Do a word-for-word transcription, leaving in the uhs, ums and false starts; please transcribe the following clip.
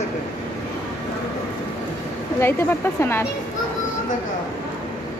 যাইতে পারতেছে না আর।